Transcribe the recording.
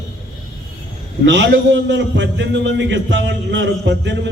418 మందికి ఇస్తామంటున్నారు. 18.